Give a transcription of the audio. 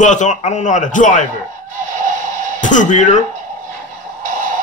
Plus, I don't know how to drive it. Poop eater.